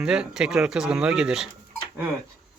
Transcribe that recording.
Tekrar kızgınlığa gelir. Evet.